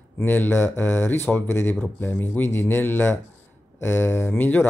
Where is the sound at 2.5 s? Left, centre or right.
Left.